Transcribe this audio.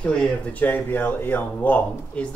Particularly of the JBL Eon 1 is